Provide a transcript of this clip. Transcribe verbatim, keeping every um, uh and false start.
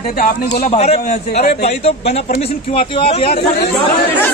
आपने बोला भाग अरे जाओ यहाँ से। अरे भाई, तो बिना परमिशन क्यों आते हो आप यार?